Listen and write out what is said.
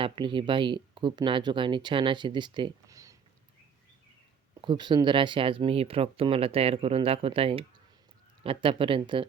आपली ही बाही खूप नाजूक आणि छान अशी दिसते. खूप सुंदर अशी आज मी ही फ्रॉक तुम्हाला तयार करून दाखवत आहे. आत्तापर्यंत.